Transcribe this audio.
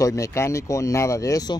Soy mecánico, nada de eso.